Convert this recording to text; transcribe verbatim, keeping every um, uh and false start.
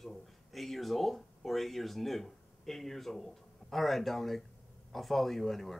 Old. Eight years old or eight years new? Eight years old. All right, Dominic. I'll follow you anywhere.